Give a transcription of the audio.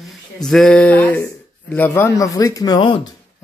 זה לבן מבריק מאוד.